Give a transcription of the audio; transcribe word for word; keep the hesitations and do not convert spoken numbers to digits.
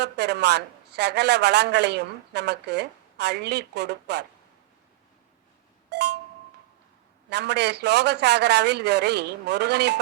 முருகப்பெருமான் சகல வளங்களையும் நமக்கு அள்ளி கொடுப்பார். நம்முடைய ஸ்லோக சாகராவில் இதுவரை முருகனை.